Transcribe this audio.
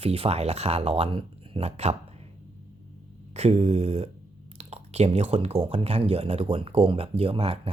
Free Fire ราคาร้อนนะครับ คือ เกมนี้คนโกงค่อนข้างเยอะนะทุกคนโกงแบบเยอะมากนะ